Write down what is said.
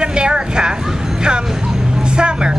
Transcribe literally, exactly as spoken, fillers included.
America, come summer.